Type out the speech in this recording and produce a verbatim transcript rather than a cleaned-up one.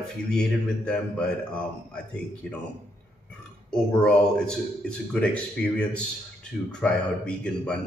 Affiliated with them, but um, I think, you know, overall it's a, it's a good experience to try out vegan bun.